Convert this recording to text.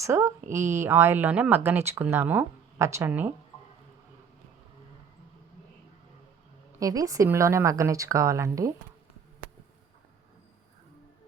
ఈ ఆయిల్లోనే మగ్గనిచ్చుకుందాము పచ్చడిని. ఇది సిమ్లోనే మగ్గనిచ్చుకోవాలండి.